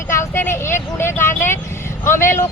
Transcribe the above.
આવશે ને એ ગુનેગારને અમે લોકો.